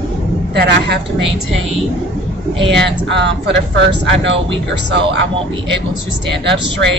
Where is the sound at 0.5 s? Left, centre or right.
Right.